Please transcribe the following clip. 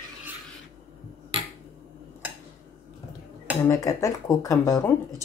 በመቀጠል cucumber ኡን።